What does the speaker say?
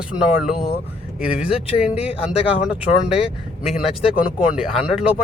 ఉన్న వాళ్ళు ఇది విజిట్ చేయండి. అంతేకాకుండా చూడండి, మీకు నచ్చితే కొనుక్కోండి. 100 లోపు.